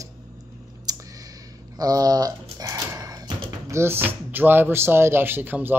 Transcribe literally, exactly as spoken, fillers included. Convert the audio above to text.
Uh, this driver's side actually comes off.